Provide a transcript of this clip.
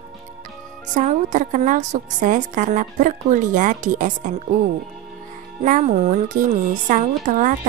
Sangwoo terkenal sukses karena berkuliah di SNU. Namun kini Sangwoo telah